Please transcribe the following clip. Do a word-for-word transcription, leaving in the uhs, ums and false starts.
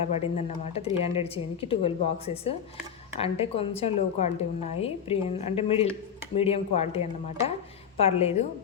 పడిందన్నమాట. Three hundred చేంజ్కి twelve boxes. అంటే కొంచెం లో క్వాలిటీ ఉన్నాయి, ప్రీ అంటే middle medium quality అన్నమాట, పర్లేదు.